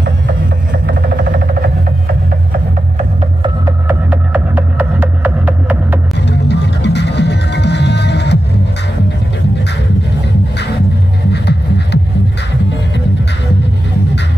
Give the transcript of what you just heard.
(no speech)